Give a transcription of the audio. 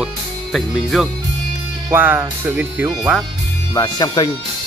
Tỉnh Bình Dương. Qua sự nghiên cứu của bác và xem kênh.